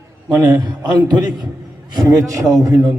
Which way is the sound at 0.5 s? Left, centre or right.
Right.